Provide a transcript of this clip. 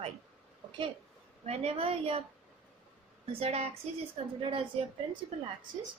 Y. Okay, whenever your z axis is considered as your principal axis,